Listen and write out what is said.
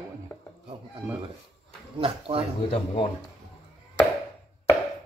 Không, ăn vừa đấy. Nạc quá. Vừa tầm ngon.